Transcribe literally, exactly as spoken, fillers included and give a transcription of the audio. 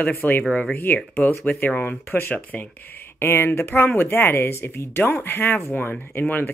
Other flavor over here, both with their own push-up thing. And the problem with that is, if you don't have one in one of the